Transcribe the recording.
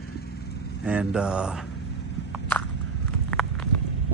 And